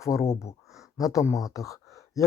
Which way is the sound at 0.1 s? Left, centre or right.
Left.